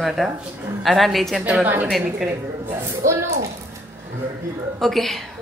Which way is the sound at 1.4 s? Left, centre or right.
Centre.